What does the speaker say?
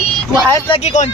तू आहेस ना की कोण?